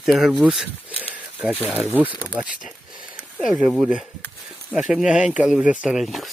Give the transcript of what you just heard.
Це гарбуз. Каже, гарбуз, о, бачите, це вже буде. Наша м'ягенька, але вже старенька.